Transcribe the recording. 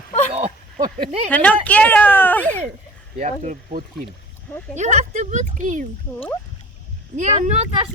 No quiero. You have to put him. You have to put him. Yeah, not as.